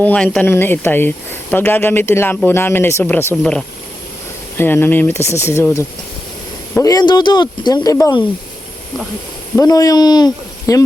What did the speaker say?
Bunga yung tanim ni Itay. Pag gagamitin lang po namin ay sobra-sobra. Ayan, namimitas na si Dudut. Huwag yan, Dudut. Yung kibang. Bakit? Buno yung